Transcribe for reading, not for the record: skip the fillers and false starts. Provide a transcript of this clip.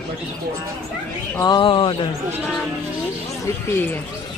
Oh, the sleepy.